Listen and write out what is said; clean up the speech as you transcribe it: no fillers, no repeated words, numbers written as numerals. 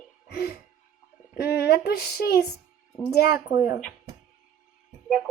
Напиши дякую. Дякую.